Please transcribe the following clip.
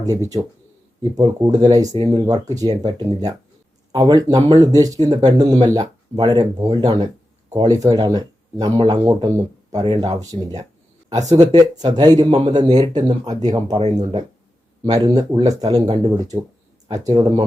ലഭിച്ചു. ഇപ്പോൾ കൂടുതലായി സിനിമയിൽ വർക്ക് ചെയ്യാൻ പറ്റുന്നില്ല. അവൾ നമ്മൾ ഉദ്ദേശിക്കുന്ന പെണ്ണൊന്നുമല്ല, വളരെ ബോൾഡാണ്, ക്വാളിഫൈഡാണ്. നമ്മൾ അങ്ങോട്ടൊന്നും പറയേണ്ട ആവശ്യമില്ല. അസുഖത്തെ സധൈര്യം മമത നേരിട്ടെന്നും അദ്ദേഹം പറയുന്നുണ്ട്. മരുന്ന് ഉള്ള സ്ഥലം കണ്ടുപിടിച്ചു. അച്ഛനോടും.